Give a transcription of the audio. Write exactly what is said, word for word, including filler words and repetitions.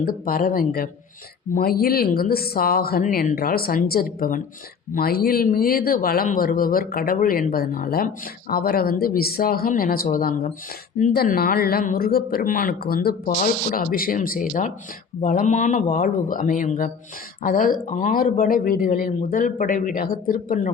வந்து பறவைங்க. மயில் இங்கே வந்து சாகன் என்றால் சஞ்சரிப்பவன். மயில் மீது வலம் வருபவர் கடவுள் என்பதனால அவரை வந்து விசாகம் என சொல்கிறாங்க. இந்த நாளில் முருகப்பெருமானுக்கு வந்து பால் கூட அபிஷேகம் செய்தால் வளமான வாழ்வு அமையுங்க. அதாவது ஆறு படை வீடுகளில் முதல் படை வீடாக திருப்பரங்குன்றம்.